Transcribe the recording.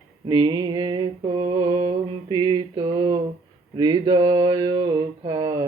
নিয়ে কম্পিত হৃদয়।